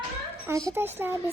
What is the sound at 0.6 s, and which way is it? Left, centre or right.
Speech, centre.